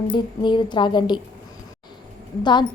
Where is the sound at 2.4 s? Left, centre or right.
Centre.